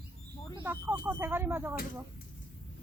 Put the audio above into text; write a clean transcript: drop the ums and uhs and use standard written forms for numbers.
머리가 커, 커, 대가리 맞아가지고.